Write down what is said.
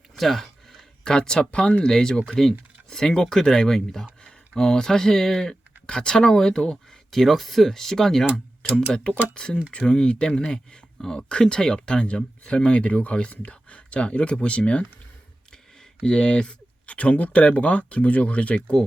자, 가차판 레이즈버클인 센고쿠 드라이버입니다. 사실 가차라고 해도 디럭스, 시간이랑 전부 다 똑같은 조형이기 때문에 큰 차이 없다는 점 설명해 드리고 가겠습니다. 자, 이렇게 보시면 이제 전국 드라이버가 기본적으로 그려져 있고,